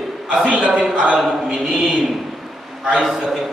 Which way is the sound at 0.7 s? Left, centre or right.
Right.